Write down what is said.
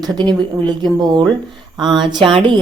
യുദ്ധത്തിന് വിളിക്കുമ്പോൾ ചാടി.